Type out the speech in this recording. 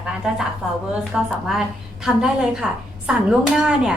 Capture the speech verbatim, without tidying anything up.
ร้านจ้าจ๋า Flowers ก็สามารถทำได้เลยค่ะ สั่งล่วงหน้าเนี่ย